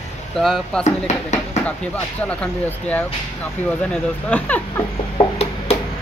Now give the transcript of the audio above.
तो पास में लेकर देखा तो काफ़ी अच्छा लखन भी उसके है, काफ़ी वजन है दोस्तों।